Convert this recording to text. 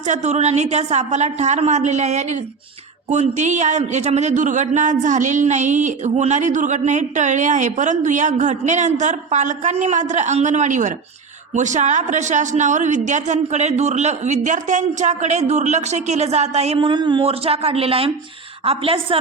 तरुणांनी त्या सापाला ठार मारलेले आहे आणि कोणतीही याच्यामध्ये दुर्घटना झालेली नाही, होणारी दुर्घटना ही टळली आहे. परंतु या घटनेनंतर पालकांनी मात्र अंगणवाडीवर व शाळा प्रशासनावर विद्यार्थ्यांच्याकडे दुर्लक्ष केलं जात आहे म्हणून मोर्चा काढलेला आहे. आपल्या.